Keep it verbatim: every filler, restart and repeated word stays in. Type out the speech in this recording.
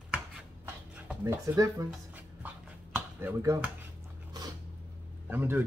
Makes a difference. There we go. I'm gonna do it.